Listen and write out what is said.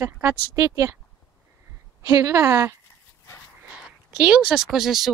Katso Titja. Hyvä. Kiusasko se?